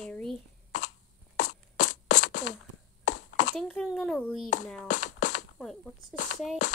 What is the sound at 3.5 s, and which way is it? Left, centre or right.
Speech, centre.